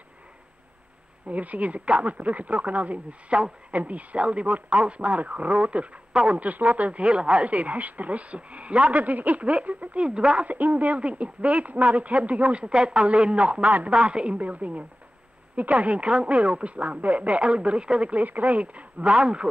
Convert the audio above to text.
Hij heeft zich in zijn kamer teruggetrokken als in een cel. En die cel die wordt alsmaar groter. Bouwen tenslotte het hele huis in. Luister eens. Ja, dat is, ik weet het, het is dwaze inbeelding. Ik weet het, maar ik heb de jongste tijd alleen nog maar dwaze inbeeldingen. Ik kan geen krant meer openslaan. Bij elk bericht dat ik lees krijg ik waanvoorstellingen.